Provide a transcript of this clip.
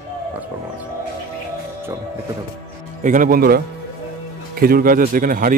কাজকর্ম আছে। চলো দেখতে থাকো। এখানে বন্ধুরা খেজুর গাছ আছে, এখানে হাঁড়ি।